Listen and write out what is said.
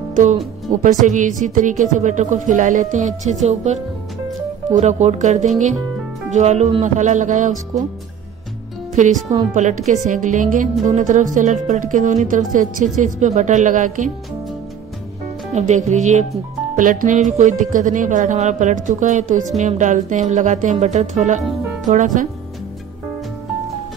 तो ऊपर से भी इसी तरीके से बैटर को फैला लेते हैं अच्छे से, ऊपर पूरा कोट कर देंगे जो आलू मसाला लगाया उसको। फिर इसको हम पलट के सेंक लेंगे दोनों तरफ से, उलट पलट के दोनों तरफ से अच्छे से इस पर बटर लगा के। अब देख लीजिए पलटने में भी कोई दिक्कत नहीं, पराठा हमारा पलट चुका है। तो इसमें हम डालते हैं, लगाते हैं बटर थोड़ा थोड़ा सा।